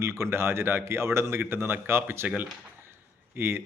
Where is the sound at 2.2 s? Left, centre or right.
Right.